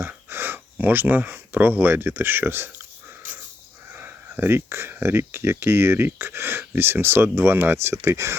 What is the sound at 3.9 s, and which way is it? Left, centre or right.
Speech, right.